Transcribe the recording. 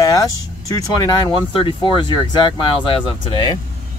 Dash, 229, 134 is your exact miles as of today.